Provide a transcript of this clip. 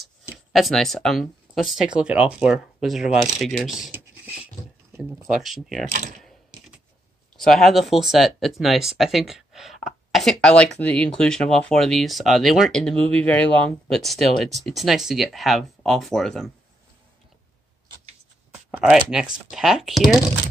That's nice. Let's take a look at all four Wizard of Oz figures in the collection here. So I have the full set. It's nice. I think I like the inclusion of all four of these. They weren't in the movie very long, but still, it's nice to have all four of them. All right, next pack here.